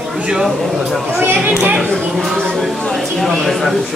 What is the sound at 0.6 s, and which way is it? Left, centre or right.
Speech, centre.